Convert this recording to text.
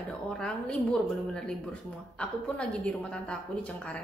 Ada orang, libur, bener-bener libur semua. Aku pun lagi di rumah tante aku di Cengkareng.